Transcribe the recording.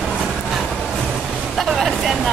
Sabar channel.